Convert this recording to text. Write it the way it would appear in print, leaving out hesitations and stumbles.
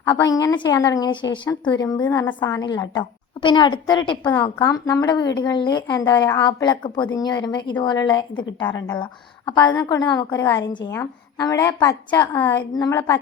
അപ്പോൾ ഇങ്ങനെ ചെയ്യാൻ തുടങ്ങിയതിന് ശേഷം തുരുമ്പ് എന്ന് പറഞ്ഞ സാധനം ഇല്ല കേട്ടോ. അപ്പോൾ ഇനി അടുത്തൊരു ടിപ്പ് നോക്കാം. നമ്മുടെ വീടുകളിൽ എന്താ പറയുക, ആപ്പിളൊക്കെ പൊതിഞ്ഞ് വരുമ്പോൾ ഇതുപോലുള്ള ഇത് കിട്ടാറുണ്ടല്ലോ. അപ്പോൾ അതിനെ കൊണ്ട് നമുക്കൊരു കാര്യം ചെയ്യാം. നമ്മുടെ പച്ച.